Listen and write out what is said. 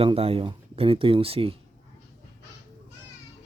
Lang tayo. Ganito yung C.